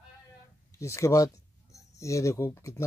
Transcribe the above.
इसके बाद ये देखो कितना।